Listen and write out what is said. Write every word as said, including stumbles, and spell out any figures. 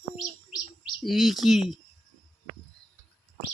ই কি?